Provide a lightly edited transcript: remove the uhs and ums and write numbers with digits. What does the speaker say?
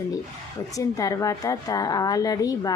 వచ్చిన తర్వాత ఆల్రెడీ.